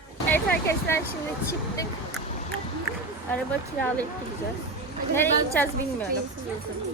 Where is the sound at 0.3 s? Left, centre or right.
Centre.